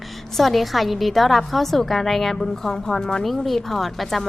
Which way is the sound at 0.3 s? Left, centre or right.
Centre.